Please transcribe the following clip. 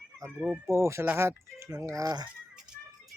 Grupo, sa lahat ng